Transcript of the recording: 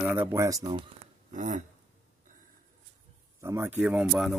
Nada aborrece não. Tamo aqui bombando.